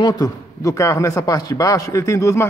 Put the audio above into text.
Ponto do carro nessa parte de baixo, ele tem duas